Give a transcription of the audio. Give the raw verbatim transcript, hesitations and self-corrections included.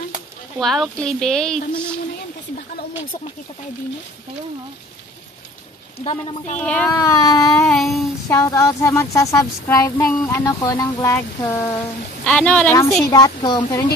Wow, cleavage. Tama na muna yan kasi baka maumusok makita tayo din. Kaya nga. Ang dami naman Hi! Shout out sa magsasubscribe ng ano ko, ng vlog ko. Ano, Ramsey? Ramsey dot com. Pero hindi